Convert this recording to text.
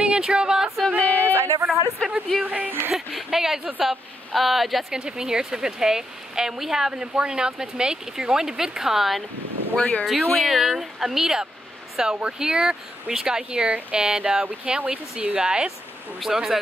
Intro of awesomeness. I never know how to spin with you. Hey. Hey guys, what's up? Jessica and Tiffany here, Tiffany Tay, and we have an important announcement to make. If you're going to VidCon, we're doing a meetup. So we're here, we just got here, and we can't wait to see you guys. We're so excited.